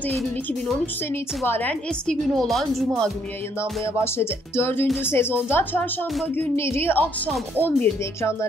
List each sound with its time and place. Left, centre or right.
1.1 s speech: left
1.7 s a woman's voice: centre
2.3 s a woman's voice: centre
3.8 s speech: left
6.3 s speech: left
8.0 s speech: left